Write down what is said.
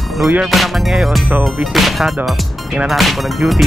New Year pa naman ngayon, so busy masyado. Tingnan natin kung nag-duty.